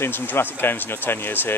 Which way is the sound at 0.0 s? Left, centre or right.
Left.